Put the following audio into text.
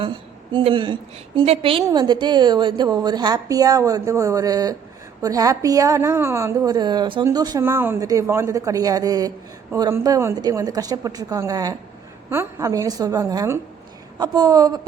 இந்த பெண் வந்துட்டு வந்து ஒரு ஹாப்பியாக வந்து ஒரு ஹாப்பியானா வந்து ஒரு சந்தோஷமாக வந்துட்டு வாழ்ந்தது கிடையாது. ரொம்ப வந்துட்டு இவங்க வந்து கஷ்டப்பட்டிருக்காங்க அப்படின்னு சொல்லுவாங்க. அப்போது.